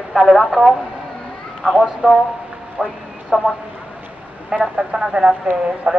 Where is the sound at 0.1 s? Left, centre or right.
Centre.